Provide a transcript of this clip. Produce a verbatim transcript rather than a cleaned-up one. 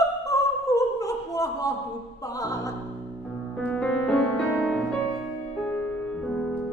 Vous ne pas.